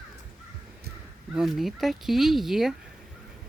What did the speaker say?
Вони такі є.